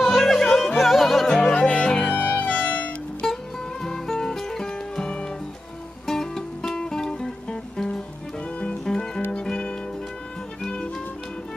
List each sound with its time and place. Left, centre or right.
0.0 s music: centre
1.5 s music: left
2.1 s music: left
2.4 s music: left
3.8 s music: centre